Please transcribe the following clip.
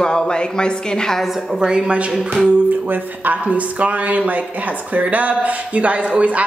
Well, like my skin has very much improved with acne scarring, like it has cleared up. You guys always